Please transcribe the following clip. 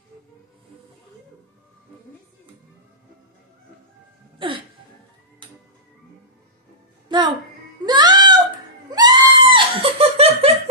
No! No! No!